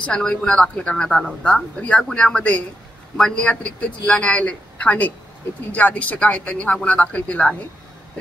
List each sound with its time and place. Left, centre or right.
0.0 s speech: centre